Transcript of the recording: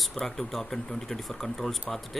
Proactive Top 10 2024 controls பார்த்துட்டு.